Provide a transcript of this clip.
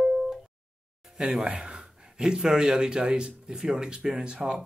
Anyway, it's very early days. If you're an experienced harp